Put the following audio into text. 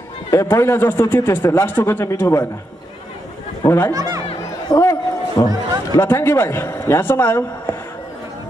ए पहिला जस्तो थियो त्यस्तो, लास्टको चाहिँ मिठो भएन हो भाइ? हो। ल thank you भाइ, यहाँसम्म आयो।